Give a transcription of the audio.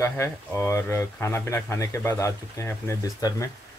है और खाना पीना खाने के बाद आ चुके हैं अपने बिस्तर में।